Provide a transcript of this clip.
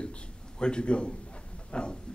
Where'd you go? Out.